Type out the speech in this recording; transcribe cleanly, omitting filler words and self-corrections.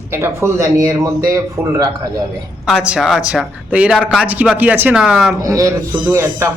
এটা ফুলদানি, এর মধ্যে ফুল রাখা যাবে। আচ্ছা আচ্ছা, তো এর আর কাজ কি বাকি আছে না? এর শুধু একটা।